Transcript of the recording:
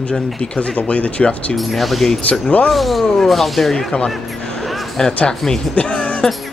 Because of the way that you have to navigate certain... Whoa! How dare you come on and attack me!